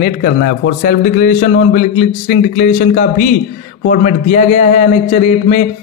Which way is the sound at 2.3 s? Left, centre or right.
Left.